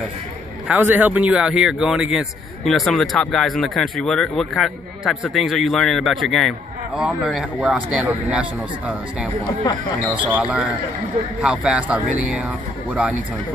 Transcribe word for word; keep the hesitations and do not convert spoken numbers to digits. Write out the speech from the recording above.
How is it helping you out here going against, you know, some of the top guys in the country? What are, what kind types of things are you learning about your game? Oh, I'm learning where I stand on the national uh, standpoint. You know, so I learn how fast I really am, what do I need to improve.